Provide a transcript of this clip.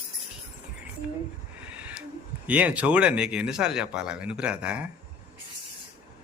ఏం చూడ, నీకు ఎన్నిసార్లు చెప్పాలా, వినిపిరాదా?